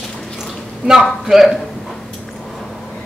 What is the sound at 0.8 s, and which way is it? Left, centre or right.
Speech, right.